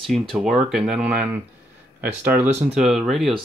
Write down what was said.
Seemed to work, and then when I started listening to the radio.